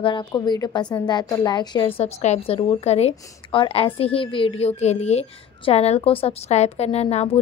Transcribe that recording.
अगर आपको वीडियो पसंद आए तो like, share, subscribe ज़रूर करें और ऐसी ही वीडियो के लिए चैनल को सब्सक्राइब करना ना भूलें।